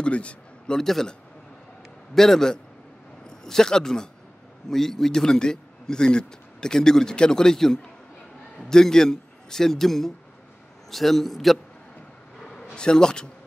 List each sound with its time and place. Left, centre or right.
0.0 s speech: left
0.7 s a man's voice: centre
2.1 s a man's voice: centre
12.4 s a sound: centre
12.7 s a man's voice: centre